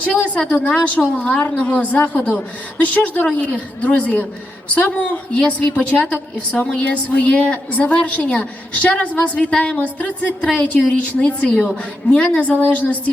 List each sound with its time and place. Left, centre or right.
0.0 s a woman's voice: left